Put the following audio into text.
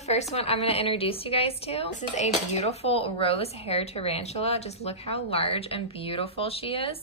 First one I'm going to introduce you guys to. This is a beautiful rose hair tarantula. Just look how large and beautiful she is.